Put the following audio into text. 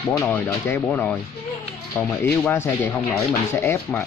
Bố nồi, đỡ cháy bố nồi. Còn mà yếu quá xe chạy không nổi mình sẽ ép mà.